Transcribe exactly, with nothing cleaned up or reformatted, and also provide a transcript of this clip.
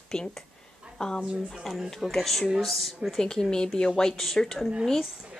Pink. Um, and we'll get shoes. We're thinking maybe a white shirt underneath.